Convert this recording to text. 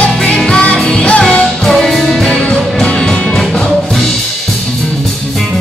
Everybody, oh, oh, people go.